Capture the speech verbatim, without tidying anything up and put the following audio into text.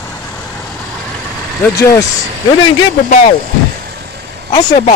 It just, it didn't get but about, I said about.